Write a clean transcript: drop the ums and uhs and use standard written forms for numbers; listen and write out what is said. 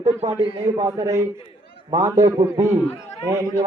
முத்துப்பாண்டி நினைவு பாசறை மாந்தோப்பு பி. நீங்க.